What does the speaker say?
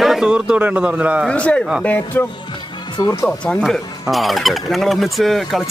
സുഹൃത്തു കൂടെ ഉണ്ടെന്ന് പറഞ്ഞാ? തീർച്ചയായും, എന്റെ ഏറ്റവും സുഹൃത്തോ ചങ്ക്. ഞങ്ങൾ ഒന്നിച്ച്.